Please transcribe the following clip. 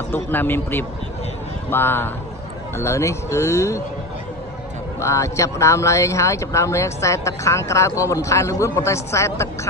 ទូកណាមានព្រៀបបាទឥឡូវនេះគឺបាទចាប់ដើមឡើងហើយចាប់ដើមឡើងខ្សែទឹកខាងក្រៅក៏បន្ថែមលឿនប៉ុន្តែខ្សែទឹក។